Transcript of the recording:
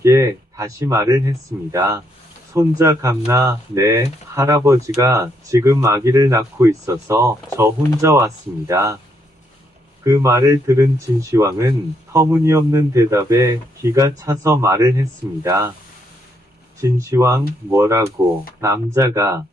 게 다시 말을 했습니다. 손자 감나, 네, 할아버지가 지금 아기를 낳고 있어서 저 혼자 왔습니다. 그 말을 들은 진시황은 터무니없는 대답에 기가 차서 말을 했습니다. 진시황, 뭐라고, 남자가.